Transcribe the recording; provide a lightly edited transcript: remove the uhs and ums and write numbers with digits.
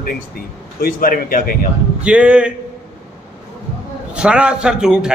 Drinks थी, तो इस बारे में क्या कहेंगे आप? ये सरासर झूठ है।